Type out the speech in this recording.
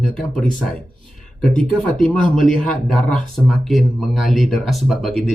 Perisai. Ketika Fatimah melihat darah semakin mengalir deras sebab baginda